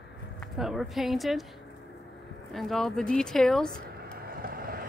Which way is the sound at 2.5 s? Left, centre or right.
Centre.